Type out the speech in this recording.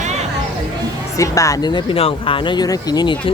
10 บาทหนึงนะพี่น้องค่ะน้องอยู่น้องกินอยู่นี่